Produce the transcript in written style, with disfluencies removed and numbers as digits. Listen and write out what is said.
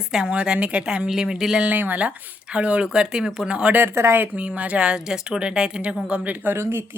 त्यामुळे त्यांनी काही टाईम लिमिट दिलेलं नाही मला. हळूहळू करते मी पूर्ण. ऑर्डर तर आहेत, मी माझ्या ज्या स्टुडंट आहेत त्यांच्याकडून कंप्लीट करून घेते.